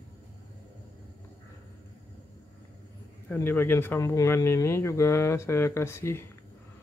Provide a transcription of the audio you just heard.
Dan di bagian sambungan ini juga saya kasih